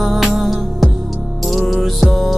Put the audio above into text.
Urzo.